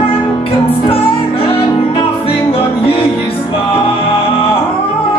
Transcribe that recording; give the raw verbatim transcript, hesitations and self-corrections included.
Frankenstein had nothing on you, you slut.